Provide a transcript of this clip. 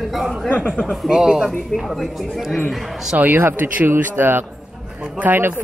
So you have to choose the kind of